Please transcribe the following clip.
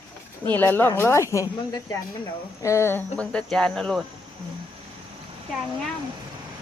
นี่แหละร่องรอย เบิ่งแต่จานมันเอา เออ เบิ่งแต่จานเอาโลด จานงาม